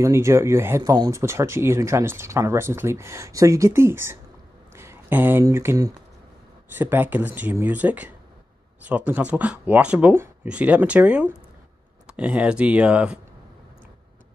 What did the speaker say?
You don't need your headphones, which hurt your ears when you're trying to rest and sleep. So you get these. And you can sit back and listen to your music. Soft and comfortable. Washable. You see that material? It has the